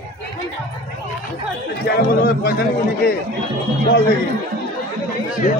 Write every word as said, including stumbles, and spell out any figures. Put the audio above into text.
পয়সা নিবি নাকি বল দেখি।